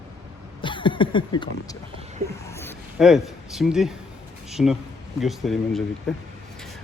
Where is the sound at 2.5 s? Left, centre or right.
Centre.